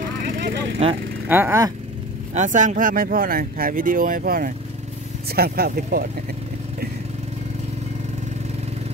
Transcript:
อ่ะ สร้างภาพให้พ่อหน่อย ถ่ายวิดีโอให้พ่อหน่อย สร้างภาพให้พ่อหน่อย